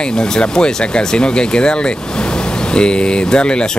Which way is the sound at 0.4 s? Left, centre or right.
Centre.